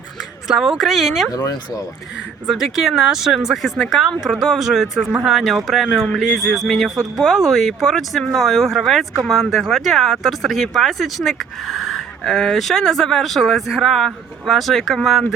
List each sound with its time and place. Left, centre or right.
0.4 s speech: centre
1.3 s speech: left
2.5 s speech: centre